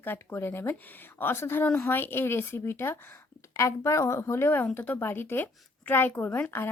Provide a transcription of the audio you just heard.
কাট করে নেবেন। অসাধারণ হয় এই রেসিপিটা, একবার হলেও অন্তত বাড়িতে ট্রাই করবেন। আর